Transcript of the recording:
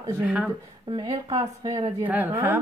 جهد معلقه صغيرة ديال الحامض.